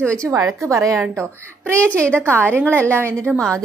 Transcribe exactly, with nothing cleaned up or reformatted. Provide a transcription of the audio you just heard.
ചോദിച്ച് വഴക്ക് പറയാൻ കേട്ടോ പ്രിയ ചെയ്ത കാര്യങ്ങളെല്ലാം. എന്നിട്ട് മാധു.